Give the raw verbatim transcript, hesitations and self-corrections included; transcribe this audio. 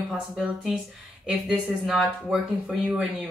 Possibilities. If this is not working for you and you